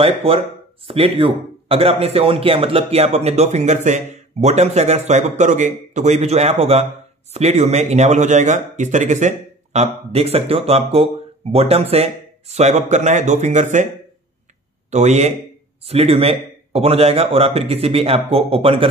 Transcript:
Swipe for split view, अगर आपने इसे ऑन किया मतलब कि आप अपने दो फिंगर से बॉटम से अगर स्वाइप अप करोगे तो कोई भी जो ऐप होगा स्प्लिट व्यू में इनेबल हो जाएगा। इस तरीके से आप देख सकते हो। तो आपको बॉटम से स्वाइप अप करना है दो फिंगर से, तो ये स्प्लिट व्यू में ओपन हो जाएगा और आप फिर किसी भी ऐप को ओपन कर।